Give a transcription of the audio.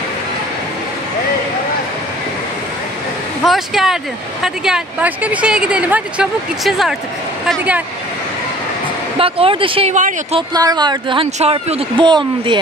Hoş geldin. Hadi gel. Başka bir şeye gidelim. Hadi çabuk gideceğiz artık. Hadi gel. Bak orada şey var ya, toplar vardı. Hani çarpıyorduk bom diye.